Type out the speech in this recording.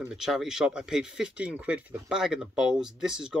From the charity shop, I paid 15 quid for the bag and the bowls. This has gone.